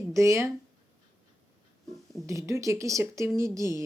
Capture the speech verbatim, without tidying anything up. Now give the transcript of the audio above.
Йде, йдуть якісь активні дії.